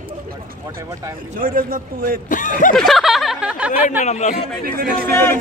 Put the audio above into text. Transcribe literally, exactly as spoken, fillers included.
But whatever time we No, it was not too late. Wait, man, I'm not.